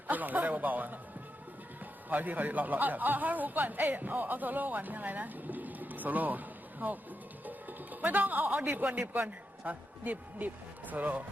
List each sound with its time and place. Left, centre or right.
0.1 s a man's voice: right